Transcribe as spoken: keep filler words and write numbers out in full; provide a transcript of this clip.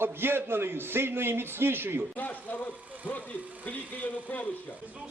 Об'єднаною, сильною і міцнішою. Наш народ проти кліки Януковича.